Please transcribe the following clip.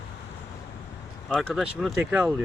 Arkadaş bunu tekrar alıyor.